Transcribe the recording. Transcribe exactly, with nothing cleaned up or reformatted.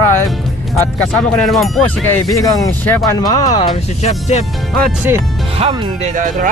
At kasama ko na naman po si kaibigang Chef Anmar, si Chef Jeff at si Hamdi the.